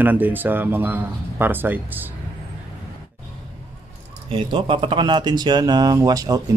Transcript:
Din sa mga parasites. Ito, papatakan natin siya ng washout.